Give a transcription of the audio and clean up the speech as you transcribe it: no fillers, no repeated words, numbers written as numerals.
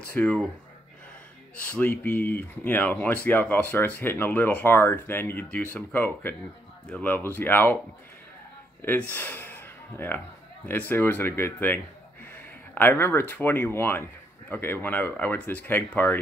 Too sleepy, you know, once the alcohol starts hitting a little hard, then you do some coke and it levels you out. It wasn't a good thing. I remember 21, okay, when I went to this keg party.